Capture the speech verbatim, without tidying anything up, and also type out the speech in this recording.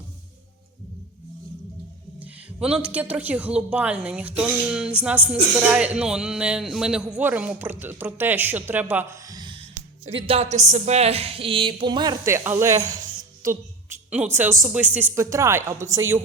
Воно таке трохи глобальне, ніхто з нас не збирає, ну, не, ми не говоримо про, про те, що треба віддати себе і померти, але тут, ну, це особистість Петра, або це його.